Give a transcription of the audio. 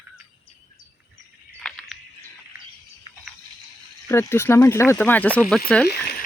प्रत्युषला म्हटलं होतं माझ्यासोबत चल.